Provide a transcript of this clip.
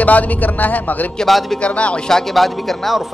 बाद भी करना है, मगरिब के बाद भी करना है, इशा के बाद भी करना है और।